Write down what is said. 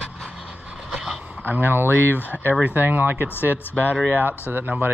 I'm gonna leave everything like it sits, battery out, so that nobody